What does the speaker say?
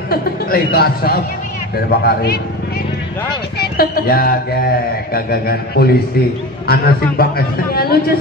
Lagi kasap dari Pak Karim. Ya, gagagan polisi, anak simpang. Ya lucu.